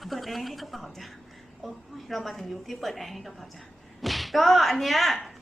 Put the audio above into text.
เปิดแอร์ให้กระเป๋าจ้ะ โอ้ยเรามาถึงยุคที่เปิดแอร์ให้กระเป๋าจ้ะ ก็อันเนี้ย